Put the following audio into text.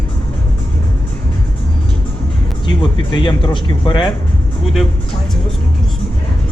Тіло піддаємо трошки вперед. Буде. Пальці розкрутив.